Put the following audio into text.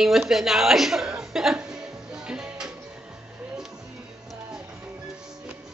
With it now. Like.